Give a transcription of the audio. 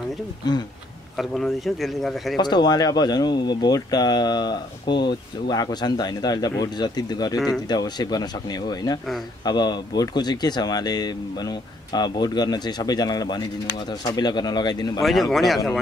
हामीहरू घर बनाउँदैछौँ। त्यसले गर्दाखेरि कस्तो उहाँले अब झन् भोट को ऊ आएको छ नि त होइन त, अहिले त भोट जति गर्यो त्यति त हो सेभ गर्न सक्ने हो होइन। अब भोटको चाहिँ के छ, उहाँले भनौँ भोट गर्न चाहिँ सबैजनालाई भनिदिनु अथवा सबैलाई गर्न लगाइदिनु। होइन, भनिहाल्छ।